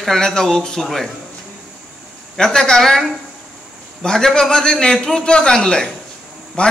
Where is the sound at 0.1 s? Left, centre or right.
Centre.